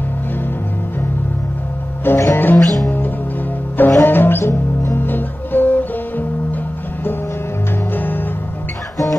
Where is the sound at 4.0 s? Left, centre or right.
Left.